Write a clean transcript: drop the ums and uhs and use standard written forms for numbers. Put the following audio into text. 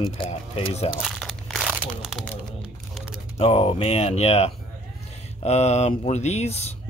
Pack pays out. Oh man, yeah. Were these?